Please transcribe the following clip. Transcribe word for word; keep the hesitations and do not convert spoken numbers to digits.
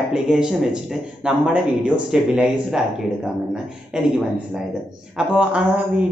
Application വെച്ചിട്ട് നമ്മുടെ video stabilised ആക്കിയെടുക്കാമെന്ന് എനിക്ക് മനസ്സിലായത്. അപ്പോൾ ആ വീഡിയോ.